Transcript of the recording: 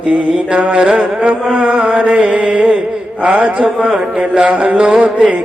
ભક્તિના રંગ મારે આજ મને લાલો.